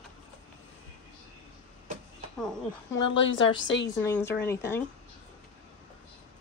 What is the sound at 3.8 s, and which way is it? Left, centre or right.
A woman's voice, centre.